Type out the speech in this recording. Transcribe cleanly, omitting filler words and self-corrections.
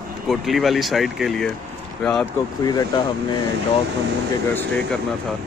कोटली वाली साइड के लिए। रात को खुई रट्टा हमने डॉग ममून के घर स्टे करना था।